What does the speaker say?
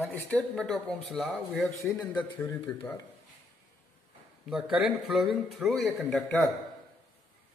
And statement of Ohm's law we have seen in the theory paper. The current flowing through a conductor.